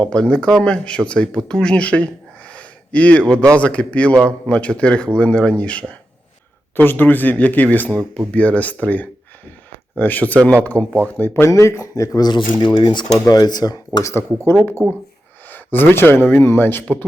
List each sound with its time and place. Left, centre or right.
0.0 s speech: centre
2.5 s a sound: centre
3.6 s speech: centre
11.4 s speech: left
12.2 s speech: left
13.2 s speech: left
14.0 s speech: left